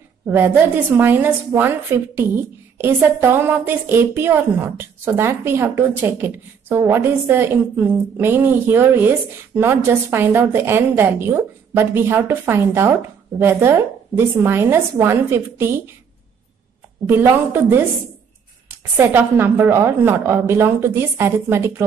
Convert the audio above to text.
Whether this minus 150 is a term of this AP or not. So that we have to check it. So what is the main here is not just find out the n value, but we have to find out whether this minus 150 belong to this set of number or not, or belong to this arithmetic.